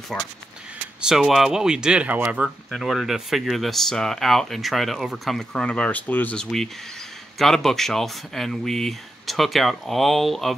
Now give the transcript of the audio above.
Far. So what we did, however, in order to figure this out and try to overcome the coronavirus blues, is we got a bookshelf and we took out all of